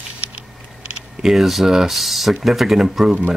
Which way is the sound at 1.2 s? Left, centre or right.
Centre.